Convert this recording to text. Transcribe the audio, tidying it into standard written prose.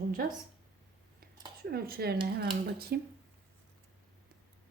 Olacağız. Şu ölçülerine hemen bakayım.